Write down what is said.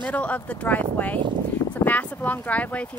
Middle of the driveway. It's a massive long driveway. If you